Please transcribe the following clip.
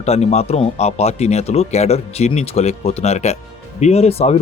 మాత్రం ఆ పార్టీ నేతలు, కేడర్ జీర్ణించుకోలేకపోతున్నారట. బీఆర్ఎస్.